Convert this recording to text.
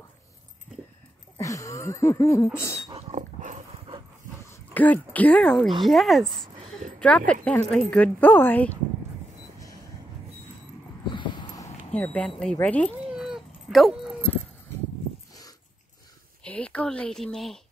Good girl, yes. Drop it, Bentley. Good boy. Here, Bentley, ready? Go. Here you go, Lady May.